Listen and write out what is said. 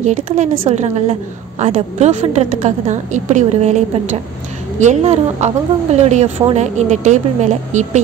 எடுக்கலைன்னு சொல்கிறாங்கல்ல, அதை ப்ரூஃப் பண்ணுறதுக்காக தான் இப்படி ஒரு வேலையை பண்ணுறேன். எல்லாரும் அவங்கவுங்களுடைய ஃபோனை இந்த டேபிள் மேலே இப்போ.